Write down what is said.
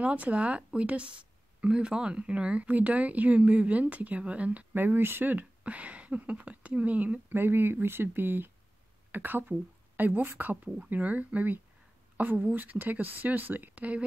And after that, we just move on, you know? We don't even move in together, and maybe we should. What do you mean? Maybe we should be a couple. A wolf couple, you know? Maybe other wolves can take us seriously. David.